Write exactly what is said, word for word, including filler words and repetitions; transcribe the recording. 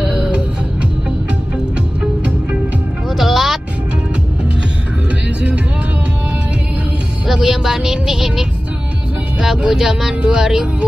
Oh, telat. Lagu yang Mbak Nini ini. Lagu zaman dua ribu.